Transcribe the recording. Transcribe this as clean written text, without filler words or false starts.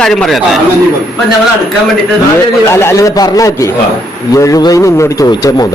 കാര്യം പറയട്ടെ. ഇപ്പൊ ഞങ്ങൾ അടുക്കാൻ വേണ്ടിട്ട്. അല്ല, പറഞ്ഞാക്കി 70-ന് എന്നോട് ചോദിച്ച മുതൽ.